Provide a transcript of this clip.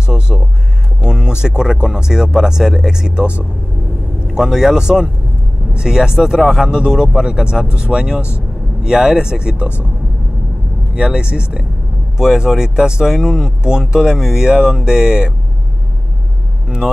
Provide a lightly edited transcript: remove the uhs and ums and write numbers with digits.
O un músico reconocido para ser exitoso, cuando ya lo son. Si ya estás trabajando duro para alcanzar tus sueños, ya eres exitoso. Ya la hiciste. Pues ahorita estoy en un punto de mi vida donde no